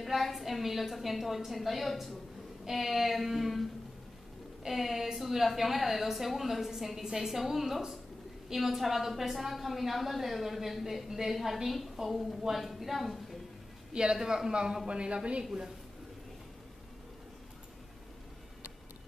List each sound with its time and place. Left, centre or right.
0.0 s a woman's voice: centre
4.6 s a woman's voice: centre
14.2 s a man's voice: right
14.9 s speech: right